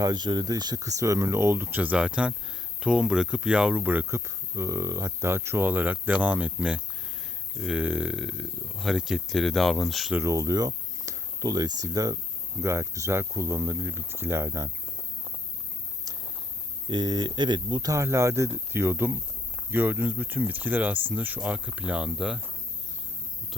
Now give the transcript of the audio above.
Ağaçları da işte kısa ömürlü oldukça zaten tohum bırakıp yavru bırakıp hatta çoğalarak devam etme hareketleri, davranışları oluyor. Dolayısıyla gayet güzel kullanılabilir bitkilerden. Evet, bu tarlada diyordum. Gördüğünüz bütün bitkiler aslında şu arka planda. Bu